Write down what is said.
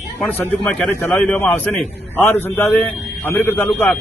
પણ સંજોગોમાં ક્યારેય ચલાવી લેવામાં આવશે નહીં. આ અનુસંધાને અમીરગઢ તાલુકા.